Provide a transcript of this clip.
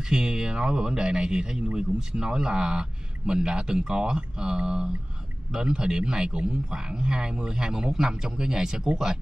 Khi nói về vấn đề này thì Thái Dương TV cũng xin nói là mình đã từng có đến thời điểm này cũng khoảng 20 21 năm trong cái nghề xe cuốc rồi.